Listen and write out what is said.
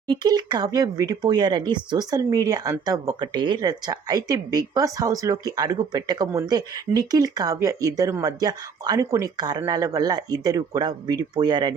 Nikhil Kavya విడిపోయారని social media అంతా ఒకటే రచ్చ. అయితే బిగ్ బాస్ హౌస్లోకి అడుగు పెట్టక ముందే నిఖిల్ కావ్య ఇద్దరు మధ్య అనుకోని కారణాల వల్ల ఇద్దరు కూడా విడిపోయారని.